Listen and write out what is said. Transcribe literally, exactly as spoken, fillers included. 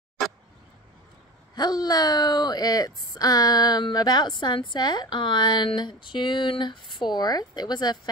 Hello, it's um, about sunset on June fourth. It was a